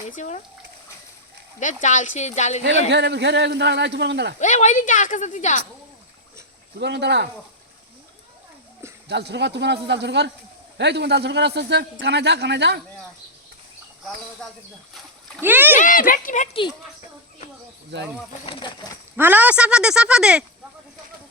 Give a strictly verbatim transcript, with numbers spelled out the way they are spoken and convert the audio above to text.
হয়েছে বড়। দেখ জাল, সে জালে। এবার ঘের, এবার ঘের, এখন দাঁড়া, দাঁড়া, তোমার দাঁড়া। এই ওই দিক যা, আকাশে তুই যা। তোমার দাঁড়া। জাল ছোট কর, তোমার আছে জাল ছোট কর। এই তোমার জাল ছোট কর, আস্তে আস্তে কানায় যা, কানায় যা। এই ভেটকি, ভেটকি। যায়নি। ভালো চাপা দে, চাপা দে।